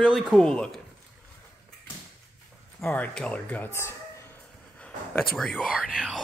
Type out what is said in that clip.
Really cool looking. All right, Color Guts. That's where you are now.